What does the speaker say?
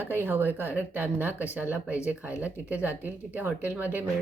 काही हवं आहे का? अरे त्यांना कशाला पाहिजे खायला, तिथे जातील तिथे हॉटेलमध्ये मिळणार.